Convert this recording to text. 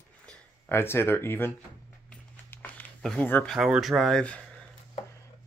I'd say they're even. The Hoover PowerDrive.